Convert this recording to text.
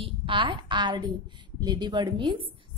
I R D. Ladybird means.